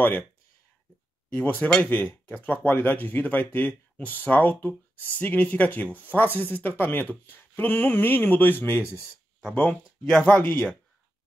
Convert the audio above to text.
E você vai ver que a sua qualidade de vida vai ter um salto significativo. Faça esse tratamento pelo no mínimo 2 meses, tá bom? E avalia.